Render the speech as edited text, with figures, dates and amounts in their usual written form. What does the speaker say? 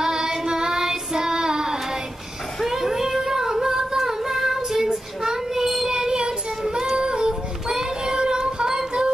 By my side. When you don't move the mountains, I'm needing you to move. When you don't part the